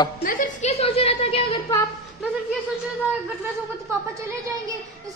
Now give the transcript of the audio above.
मैं सिर्फ ये सोच रहा था कि अगर मैं सिर्फ ये सोच रहा था अगर मैं सोऊंगा तो पापा चले जाएंगे।